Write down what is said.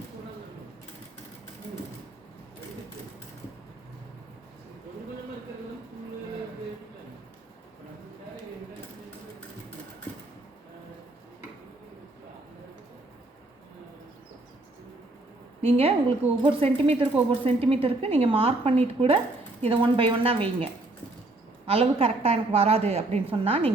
நீங்கள் உங்களுக்கு ஒவ்வொரு சென்டிமீட்டருக்கு ஒவ்வொரு சென்டிமீட்டருக்கு நீங்கள் மார்க் பண்ணிவிட்டு கூட இதை ஒன் பை ஒன்னாக வைங்க. அளவு கரெக்டாக எனக்கு வராது அப்படின்னு சொன்னால் நீங்கள்.